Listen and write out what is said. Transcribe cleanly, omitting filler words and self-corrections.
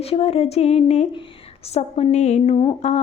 જેને સપને નો.